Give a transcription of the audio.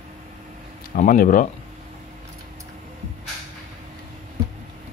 Aman ya bro.